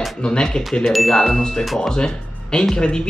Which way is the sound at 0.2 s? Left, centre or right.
Left.